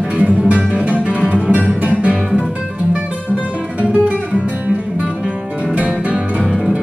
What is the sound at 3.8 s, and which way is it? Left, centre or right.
Guitar, right.